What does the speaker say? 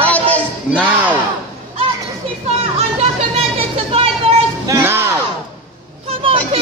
Now. Amnesty for undocumented survivors. Now. Come on.